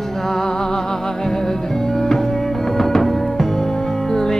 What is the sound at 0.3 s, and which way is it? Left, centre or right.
Music, centre.